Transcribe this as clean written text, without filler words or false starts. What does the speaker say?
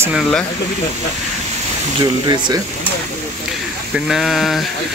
Jewelleries. പിന്നെ.